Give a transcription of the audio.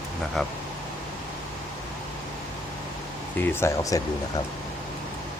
นะครับ ที่ใส่ offset อยู่นะครับ